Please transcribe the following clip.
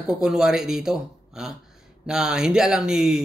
Nagkukunwari dito, ha? Na hindi alam ni